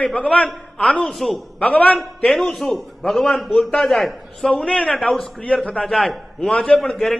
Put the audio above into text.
ભગવાન આનું શું, ભગવાન તેનું શું, ભગવાન બોલતા જાય, સૌને એના ડાઉટ્સ ક્લિયર થતા જાય. હું આજે પણ ગેરંટી.